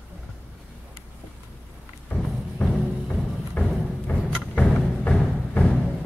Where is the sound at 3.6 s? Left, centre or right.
Left.